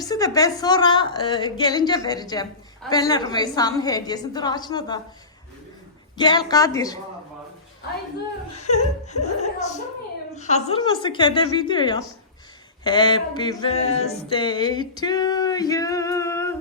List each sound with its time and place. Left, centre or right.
0.0 s speech: centre
6.1 s speech: centre
8.5 s laughter: left
9.2 s a child's voice: left